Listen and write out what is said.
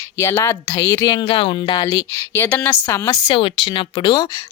ఎలా ధైర్యంగా ఉండాలి, ఏదన్నా సమస్య వచ్చినప్పుడు.